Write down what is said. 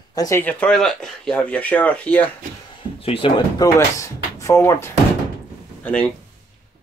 Inside your toilet, you have your shower here. So you simply pull this forward and then